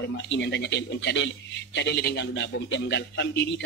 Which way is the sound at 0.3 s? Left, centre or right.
Left.